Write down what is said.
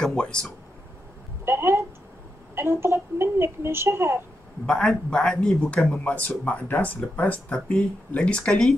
Akan buat esok. بعد؟ أنا طلبت منك من شهر. Ba'ad, ba'ad ni bukan bermaksud ba'da, selepas, tapi lagi sekali.